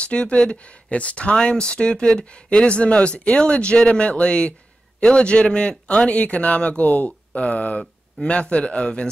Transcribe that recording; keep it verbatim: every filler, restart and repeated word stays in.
Stupid. It's time stupid. It is the most illegitimately, illegitimate, uneconomical uh, method of